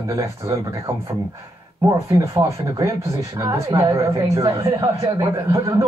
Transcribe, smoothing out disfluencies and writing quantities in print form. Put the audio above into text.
On the left as well, but they come from more of Fianna Fáil, Fine Gael position in this matter, I think. So. No, I don't think so. But no,